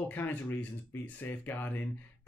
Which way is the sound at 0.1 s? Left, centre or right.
Left.